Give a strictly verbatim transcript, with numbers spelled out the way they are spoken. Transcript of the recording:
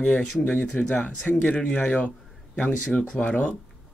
흉년이 들자 생계를 위하여 양식을 구하러.